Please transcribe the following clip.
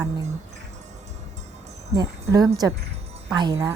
ณหนึ่ง เนี่ยเริ่มจะ ไปแล้ว